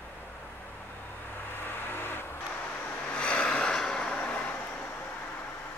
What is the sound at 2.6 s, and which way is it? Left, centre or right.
Vehicle, left.